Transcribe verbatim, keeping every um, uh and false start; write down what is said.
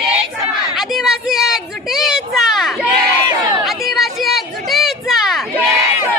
आदिवासी एकजुटीचा, आदिवासी एकजुटीचा.